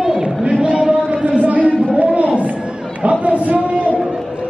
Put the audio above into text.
Les bras en bas quand elles arrivent, on lance. Attention.